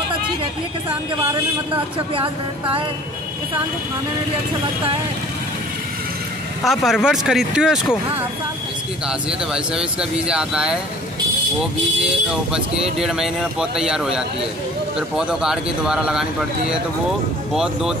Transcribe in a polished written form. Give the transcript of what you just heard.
बहुत अच्छी रहती है किसान के बारे में, मतलब अच्छा प्याज रहता है, किसान को खाने में भी अच्छा लगता है। आप हर वर्ष खरीदते हो इसको? हाँ, हर साल। इसकी खासियत है भाई साहब, इसका बीज आता है, वो बीज उपज के 1.5 महीने में पौध तैयार हो जाती है। फिर पौध उखाड़ के दोबारा लगानी पड़ती है, तो वो पौध 2।